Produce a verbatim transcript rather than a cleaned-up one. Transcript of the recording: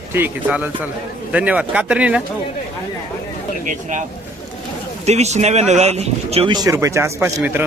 ठीक आहे, चालेल चालेल, धन्यवाद. कातरणी ना? तेवीसशे नव्याण्णव जायले, चोवीसशे रुपयाच्या आसपास मित्रांनो.